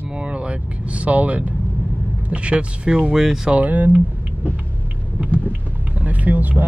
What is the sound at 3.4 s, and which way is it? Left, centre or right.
Speech, right.